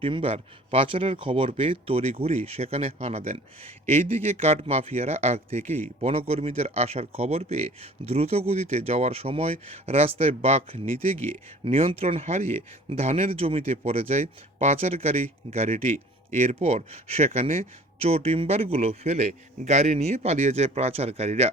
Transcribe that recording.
Timber পাচারের খবর পেয়ে তড়িঘড়ি সেখানে হানা দেন। এইদিকে কাঠ মাফিয়ারা আগ থেকেই বনকর্মীদের আসার খবর পেয়ে দ্রুত গতিতে যাওয়ার সময় রাস্তায় বাঁক নিতে গিয়ে নিয়ন্ত্রণ হারিয়ে ধানের জমিতে পড়ে যায় পাচারকারী গাড়িটি। এরপর সেখানে টিম্বারগুলো ফেলে গাড়ি নিয়ে পালিয়ে যায় পাচারকারীরা।